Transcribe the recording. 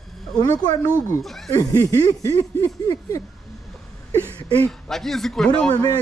Umekuwa nugu. Lakini sikuenda Mbona umemea?